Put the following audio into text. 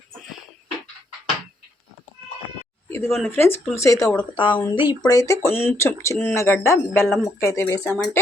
ఇదిగోండి ఫ్రెండ్స్, పులుసు అయితే ఉడుకుతూ ఉంది. ఇప్పుడైతే కొంచెం చిన్న గడ్డ బెల్లం ముక్క అయితే వేసామంటే.